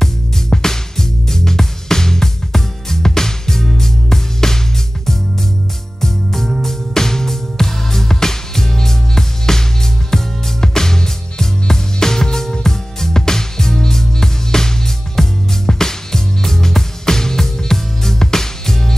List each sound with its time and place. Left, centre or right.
0.5 s music: centre
5.9 s music: centre